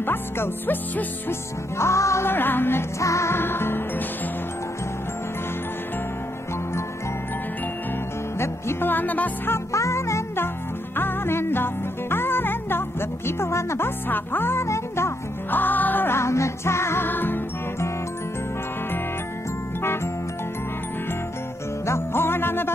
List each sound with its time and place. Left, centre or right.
0.0 s music: left
1.8 s music: left
2.2 s music: left
3.0 s music: left
3.3 s music: left
8.4 s music: left
8.9 s music: left
9.7 s music: left
11.0 s music: left
13.4 s music: left
15.5 s music: left
16.2 s music: left
17.1 s music: left
21.8 s music: left